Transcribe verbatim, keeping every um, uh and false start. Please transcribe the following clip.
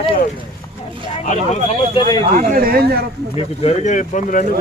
మీకు జరిగే ఇబ్బందులన్నీ.